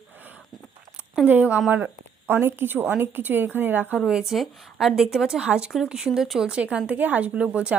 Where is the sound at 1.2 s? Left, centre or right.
Right.